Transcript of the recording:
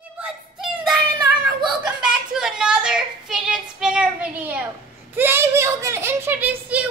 It's Team Diamond Armor. Welcome back to another fidget spinner video. Today we are going to introduce you